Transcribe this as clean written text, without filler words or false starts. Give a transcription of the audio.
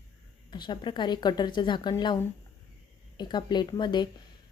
अशा प्रकारे कटरचं झाकण लावून एका प्लेटमध्ये.